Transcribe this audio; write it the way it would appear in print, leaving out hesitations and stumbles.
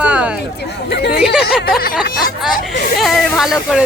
ভালো করে।